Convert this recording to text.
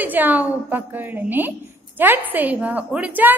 जाओ पकड़ने, झट से वह उड़ जाता।